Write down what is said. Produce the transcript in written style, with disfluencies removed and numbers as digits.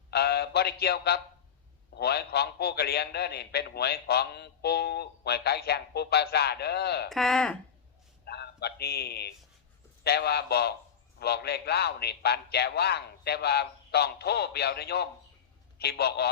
บ่ได้เกี่ยวกับหวยของปู่กะเหลียงเด้อนี่ เป็นหวยของปู่ห้วยขาแข้ง ปู่ปราสาทเด้อ ค่ะ บัดนี้ แต่ว่าบอกเลขลาวนี่ปานแจว่าง แต่ว่าต้องโทรไปเอาเด้อโยม ที่บอกออ